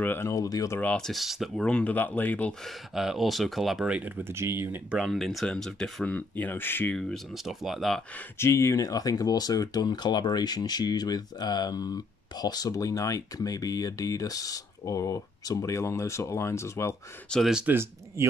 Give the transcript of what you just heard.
And all of the other artists that were under that label also collaborated with the G-Unit brand in terms of different, you know, shoes and stuff like that. G-Unit, I think, have also done collaboration shoes with possibly Nike, maybe Adidas, or somebody along those sort of lines as well. So there's